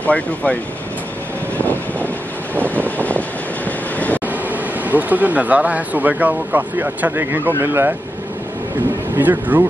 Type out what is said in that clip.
5 to 5। दोस्तों जो नज़ारा है सुबह का वो काफ़ी अच्छा देखने को मिल रहा है। ये जो रूट